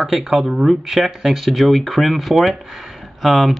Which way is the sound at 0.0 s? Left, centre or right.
Centre.